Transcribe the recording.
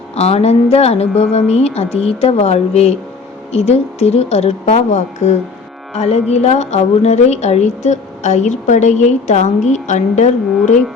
ஆனந்த அனுபவமே அதீத வாழ்வே. இது திரு அருட்பா வாக்கு. அலகிலா அவுணரை அழித்து அயிர்ப்படையைத் தாங்கி அண்டர் ஊரைப்.